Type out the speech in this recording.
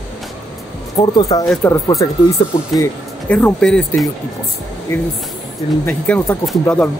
Corto esta respuesta que tú diste porque es romper estereotipos. El mexicano está acostumbrado al